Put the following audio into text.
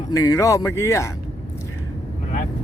หนึ่งรอบเมื่อกี้อ่ะ มันไลฟ์